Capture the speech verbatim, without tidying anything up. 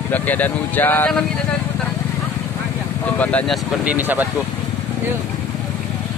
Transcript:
Sudah keadaan hujan. Jembatannya seperti ini sahabatku.